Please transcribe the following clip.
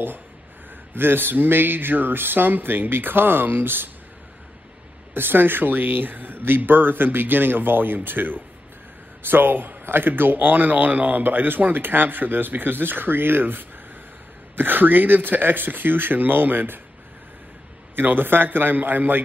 This major something becomes essentially the birth and beginning of volume 2. So I could go on and on and on, but I just wanted to capture this because the creative to execution moment, you know, the fact that I'm like